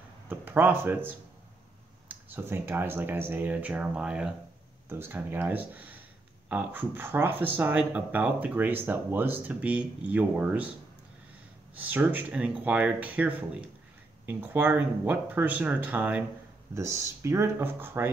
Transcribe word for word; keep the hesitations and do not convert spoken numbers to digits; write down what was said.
The prophets, so think guys like Isaiah, Jeremiah, those kind of guys, uh, who prophesied about the grace that was to be yours, searched and inquired carefully, inquiring what person or time the Spirit of Christ